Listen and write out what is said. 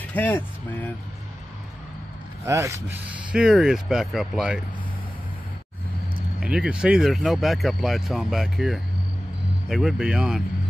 Intense, man. That's some serious backup light. And you can see there's no backup lights on back here. They would be on.